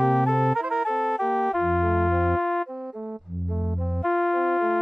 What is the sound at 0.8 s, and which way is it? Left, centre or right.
Music, centre.